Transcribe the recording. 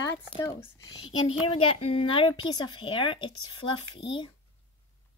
That's those. And here we get another piece of hair. It's fluffy.